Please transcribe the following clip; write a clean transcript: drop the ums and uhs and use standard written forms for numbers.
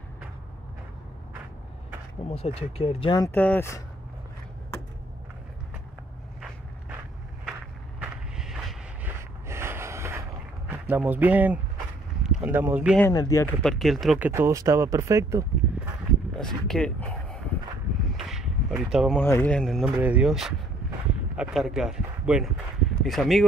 Vamos a chequear llantas. Andamos bien, andamos bien. El día que parqué el troque todo estaba perfecto. Así que ahorita vamos a ir en el nombre de Dios a cargar. Bueno, mis amigos.